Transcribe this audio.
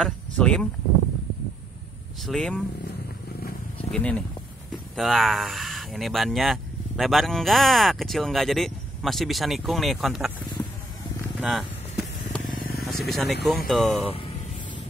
Slim, slim segini nih. Wah, ini bannya lebar enggak, kecil enggak, jadi masih bisa nikung nih kontak. Nah, masih bisa nikung tuh.